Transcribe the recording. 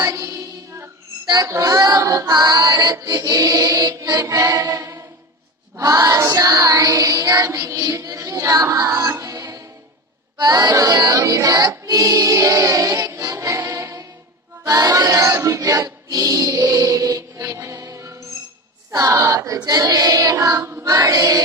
तक अब भारत एक है, भाषाएं अनगिनत जहाँ है, पर अभिव्यक्ति एक है, पर अभिव्यक्ति एक है। साथ चले हम बड़े।